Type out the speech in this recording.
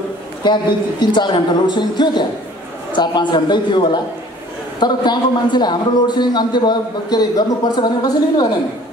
त्यहाँ 2-3-4 घन्टा load shedding थियो, त्यहाँ 4-5 घन्टै थियो होला। तर त्यहाँको मान्छेले हाम्रो लोड सेडिङ अन्त्य भयो के अरे गर्नुपर्छ भनेर कसैले पनि भनेन।